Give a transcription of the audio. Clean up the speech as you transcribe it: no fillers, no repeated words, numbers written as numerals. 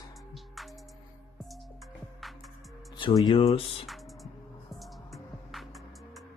To use.